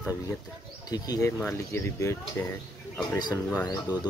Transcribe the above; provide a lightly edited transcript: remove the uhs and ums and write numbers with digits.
तबीयत ठीक ही है, मान लीजिए अभी बेड पे है, ऑपरेशन हुआ है, दो दो।